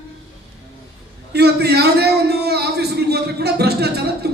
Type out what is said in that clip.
ಇವತ್ತು ಯಾವುದೇ ಒಂದು ಆಫೀಸ್ಗಳಿಗೆ ಹೋದ್ರೆ ಕೂಡ ಭ್ರಷ್ಟಾಚಾರ.